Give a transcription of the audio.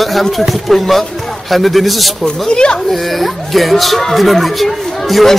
Hem Türk futboluna hem de Denizlispor'una genç, dinamik, iyi oyuncular.